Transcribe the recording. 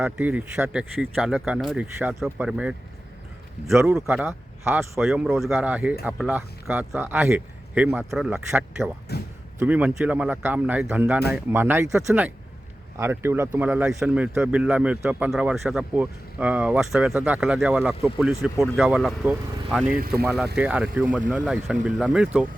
Marathi rickshaw taxi चालकानं रिक्षाचं permit जरूर काढा. हा स्वयंरोजगार आहे, आपला हक्काचा आहे, हे मात्र लक्षात ठेवा. तुम्ही म्हणशील मला काम नाही, धंदा नाही, म्हणायचंच नाही. RTOला तुम्हाला लायसन मिळतं, बिल्ला मिळतं, 15 वर्षाचा वास्तव्याचा दाखला द्यावा लागतो, पोलीस रिपोर्ट द्यावा लागतो आणि तुम्हाला ते RTOमधनं लायसन बिल्ला मिळतो.